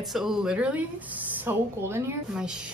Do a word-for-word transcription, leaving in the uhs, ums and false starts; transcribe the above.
It's literally so cold in here. My